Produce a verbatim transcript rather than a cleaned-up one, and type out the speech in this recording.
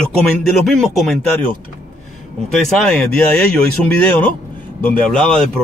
Los de los mismos comentarios de ustedes. Como ustedes saben, el día de ayer yo hice un video, ¿no? Donde hablaba del problema.